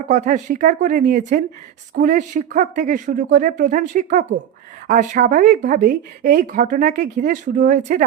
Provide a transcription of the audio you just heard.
কথা স্বীকার করে নিয়েছেন স্কুলের শিক্ষক থেকে শুরু করে প্রধান শিক্ষকও। আর স্বাভাবিকভাবেই এই ঘটনাকে ঘিরে শুরু হয়েছে।